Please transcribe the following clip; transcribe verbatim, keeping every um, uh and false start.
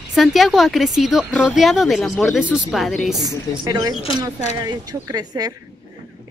Santiago ha crecido rodeado del amor de sus padres. Pero esto nos ha hecho crecer.